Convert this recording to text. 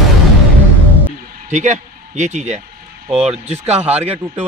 ठीक है, ये चीज़ है। और जिसका हार गया टूटे।